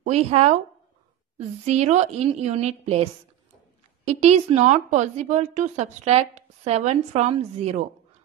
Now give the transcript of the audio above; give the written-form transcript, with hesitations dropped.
We have 0 in unit place. It is not possible to subtract 7 from 0.